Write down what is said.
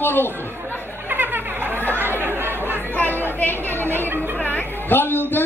Var olsun. Halil'den geline 20 frank. Halil'den.